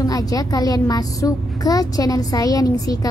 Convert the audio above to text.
Aja kalian masuk ke channel saya, Ningsika.